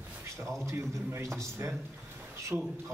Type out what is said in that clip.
İşte 6 yıldır mecliste su.